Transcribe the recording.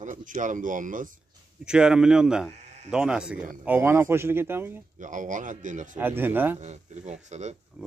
3,5 deyapmiz. 3,5 milliondan donasiga. Afg'on ham qo'shilib ketadimi? Yo'q, afg'on отдельно. Отдельно? Telefon qilsalar.